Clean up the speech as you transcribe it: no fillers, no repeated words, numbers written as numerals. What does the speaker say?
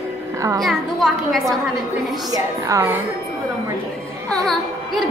Oh. Yeah, the walking I still haven't finished. Yes. Oh. It's a little more difficult. Uh-huh. We had a